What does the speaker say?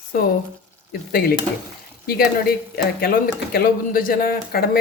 So ಇದು ತೆಗಿಲಿಕ್ಕೆ ಈಗ ನೋಡಿ, ಕೆಲವೊಂದು ಜನ ಕಡಿಮೆ.